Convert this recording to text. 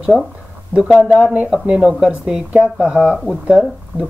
दुकानदार ने अपने नौकर से क्या कहा? उत्तर।